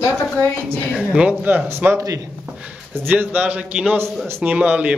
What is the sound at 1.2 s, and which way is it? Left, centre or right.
Speech, right.